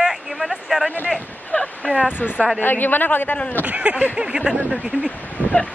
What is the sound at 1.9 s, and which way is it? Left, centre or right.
Speech, right.